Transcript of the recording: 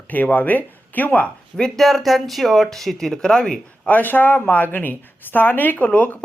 ठेवावे किंवा विद्यार्थ्यांची अट शिथिल करावी, अशा मागणी स्थानिक लोक.